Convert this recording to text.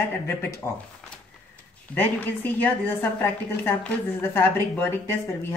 And rip it off. Then you can see here, these are some practical samples. This is the fabric burning test where we